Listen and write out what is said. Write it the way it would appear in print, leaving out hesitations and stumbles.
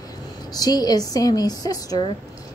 She is Sammy's sister.